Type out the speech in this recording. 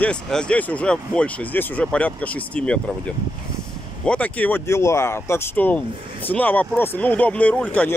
Здесь уже больше, здесь уже порядка 6 метров где-то. Вот такие вот дела. Так что цена вопроса, ну, удобный руль, конечно.